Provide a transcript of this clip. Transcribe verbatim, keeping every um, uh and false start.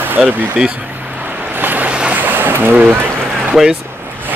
That'd be decent. Uh, wait, is,